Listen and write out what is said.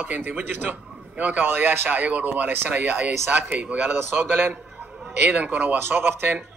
Keentay ma jirto. Nimanka odayaasha iyagoo dhuumaalaysanaya ayay saakay magaalada soo galeen, ciidankuna waa soo qabteen.